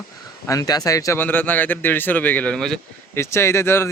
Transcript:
आणि त्या साईडच्या बंदरात ना काहीतरी 150 रुपये किलो. म्हणजे इच्छा इथे जर.